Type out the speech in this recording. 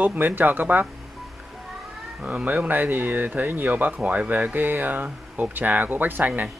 Mến chào các bác. Mấy hôm nay thì thấy nhiều bác hỏi về cái hộp trà gỗ bách xanh này.